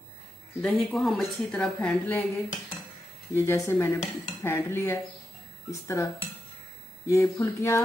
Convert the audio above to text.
दही को हम अच्छी तरह फेंट लेंगे। ये जैसे मैंने फेंट लिया है इस तरह। ये फुल्कियाँ।